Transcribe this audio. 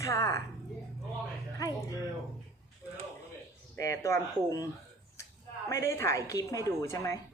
ค่ะ แต่ตอนปรุง ไม่ได้ถ่ายคลิปให้ดูใช่ไหม?